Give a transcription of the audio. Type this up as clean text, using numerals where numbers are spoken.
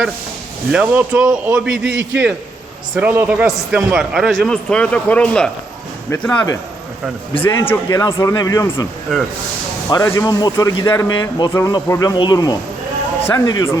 Lavoto OBD2 sıralı otogaz sistemi var. Aracımız Toyota Corolla. Metin abi. Efendim. Bize en çok gelen soru ne biliyor musun? Evet. Aracımın motoru gider mi? Motorunda problem olur mu? Sen ne diyorsun?